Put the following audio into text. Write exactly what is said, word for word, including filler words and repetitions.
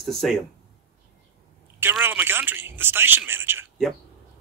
To see him. Gabriella McGundry, the station manager. Yep.